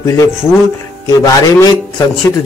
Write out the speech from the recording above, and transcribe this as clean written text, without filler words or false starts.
पीले फूल के बारे में संक्षिप्त।